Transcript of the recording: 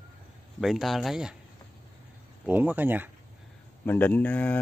Bị người ta lấy à. Uổng quá cả nhà. Mình định.